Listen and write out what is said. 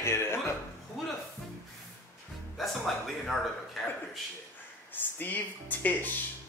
Get it. Who the that's some like Leonardo DiCaprio shit. Steve Tisch.